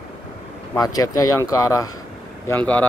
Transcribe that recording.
Macetnya yang ke arah.